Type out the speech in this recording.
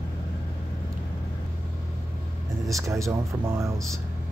And this goes on for miles.